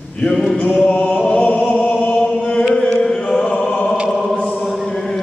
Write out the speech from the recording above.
Eu, Doamne, vreau să Te